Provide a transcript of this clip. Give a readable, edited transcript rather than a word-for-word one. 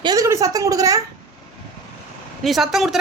எதுக்கு இப்படி சத்தம் கொடுக்குற? நீ சத்தம் கொடுத்த.